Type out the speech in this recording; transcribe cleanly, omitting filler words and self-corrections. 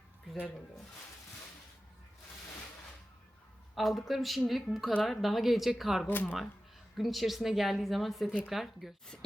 Güzel oluyor. Aldıklarım şimdilik bu kadar. Daha gelecek kargom var. Gün içerisinde geldiği zaman size tekrar göster.